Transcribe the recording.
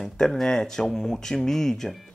à internet, ao multimídia.